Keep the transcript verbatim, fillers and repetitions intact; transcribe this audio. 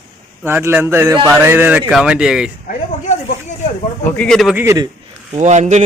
നാട്ടിൽ എന്താ ഇതിന് പറയുന്നത് കമന്റ് ചെയ്യാ ഗൈസ്. പൊക്കി കയറ്റി, പൊക്കി കയറ്റി. ഓ, അന്തിന്.